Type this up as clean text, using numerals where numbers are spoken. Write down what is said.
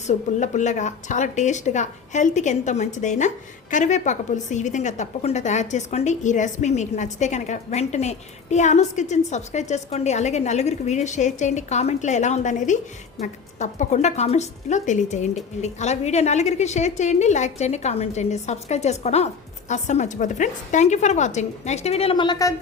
పుల్ల పుల్లగా చాలా టేస్ట్గా హెల్త్కి ఎంతో మంచిదైన కరివేపాకు పులుసు ఈ విధంగా తప్పకుండా తయారు చేసుకోండి. ఈ రెసిపీ మీకు నచ్చితే కనుక వెంటనే tea Anu's kitchen subscribe చేసుకోండి. అలాగే నలుగురికి వీడియో షేర్ చేయండి. కామెంట్లో ఎలా ఉందనేది నాకు తప్పకుండా కామెంట్స్లో తెలియజేయండి. అలా వీడియో నలుగురికి షేర్ చేయండి, లైక్ చేయండి, కామెంట్ చేయండి. సబ్స్క్రైబ్ చేసుకోవడం అస్సలు మర్చిపోద్దు friends. Thank you for watching. Next వీడియోలో మళ్ళీ కలుద్దాం.